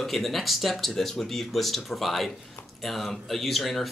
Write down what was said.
Okay, the next step to this was to provide a user interface.